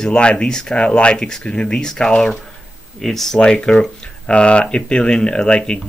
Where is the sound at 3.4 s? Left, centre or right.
Left.